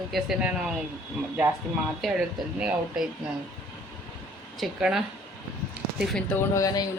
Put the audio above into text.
ಕೆಲಸ ನಾನು ಜಾಸ್ತಿ ಮಾತೇ ಆಡಿರ್ತೀನಿ, ಔಟ್ ಐತೆ ನಾನು. ಚಿಕ್ಕಣ ಟಿಫಿನ್ ತೊಗೊಂಡು ಹೋಗ್ಯಾನ. ಇವ್ನು.